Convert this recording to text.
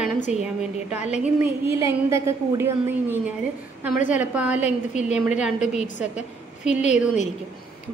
വേണം ചെയ്യാൻ വേണ്ടിയിട്ട്. അല്ലെങ്കിൽ ഈ ലെങ്തൊക്കെ കൂടി വന്നു കഴിഞ്ഞ് കഴിഞ്ഞാൽ നമ്മൾ ചിലപ്പോൾ ആ ലെങ്ത് ഫില്ല് ചെയ്യുമ്പോൾ രണ്ട് ബീഡ്സൊക്കെ ഫില്ല് ചെയ്തു എന്നിരിക്കും.